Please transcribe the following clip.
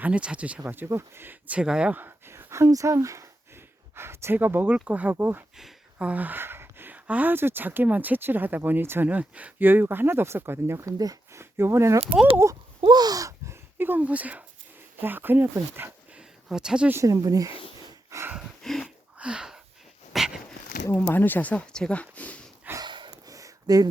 많이 찾으셔가지고 제가요 항상 제가 먹을 거 하고 아주 작게만 채취를 하다 보니 저는 여유가 하나도 없었거든요. 근데 요번에는 오! 와! 이거 한번 보세요. 야, 큰일 날 뻔했다. 찾으시는 분이 너무 많으셔서 제가 내일.